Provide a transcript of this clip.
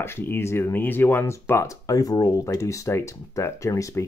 Actually easier than the easier ones, but overall they do state that generally speaking